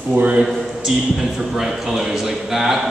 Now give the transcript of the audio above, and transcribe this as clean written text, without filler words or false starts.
For deep and for bright colors. Like that.